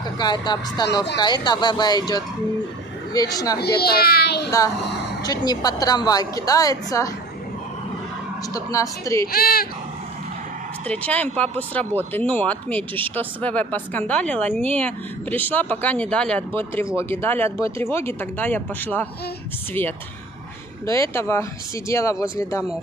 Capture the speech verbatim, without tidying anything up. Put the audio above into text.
Какая-то обстановка. Это ВВ идет вечно где-то, да, чуть не под трамвай кидается, чтоб нас встретить. Встречаем папу с работы. Но отмечу, что с ВВ поскандалила, не пришла, пока не дали отбой тревоги. Дали отбой тревоги, тогда я пошла в свет. До этого сидела возле домов.